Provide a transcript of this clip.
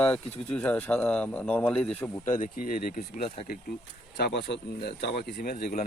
কিছু কিছু নর্মালি যেসব ভুট্টা দেখি এই রেকিসগুলো থাকে একটু চাপা চাপা কিসিমের, যেগুলো।